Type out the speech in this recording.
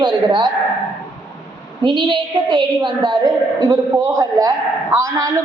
வருகிறார். நினிவேக்கு தேடி வந்தாரு, இவர் போகல. ஆனாலும்.